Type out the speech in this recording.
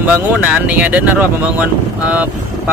Pembangunan neng è adâ'na rowa pembangunan.